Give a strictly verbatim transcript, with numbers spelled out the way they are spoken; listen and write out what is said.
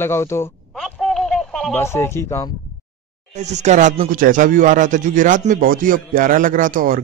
लगाओ तो बस एक ही काम। इसका रात में कुछ ऐसा व्यू आ रहा था जो कि रात में बहुत ही प्यारा लग रहा था। और।